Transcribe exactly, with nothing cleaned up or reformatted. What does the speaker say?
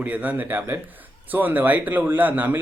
தான் இந்த tablet. So அந்த வயிற்றில் உள்ள அந்த அமில.